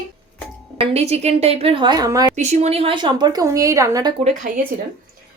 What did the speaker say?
Handi chicken টাইপের হয়, আমার পিসিমণি হয় সম্পর্কে, উনি এই রান্নাটা করে খাইয়েছিলেন।